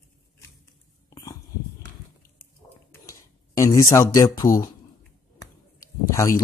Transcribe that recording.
And this is how Deadpool, how he